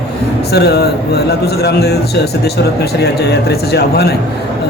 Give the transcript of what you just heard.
Sir, लातूरचं ग्रामदैवत सिद्धेश्वर रत्नेश्वर यांच्या यात्रेचं जे आव्हान आहे.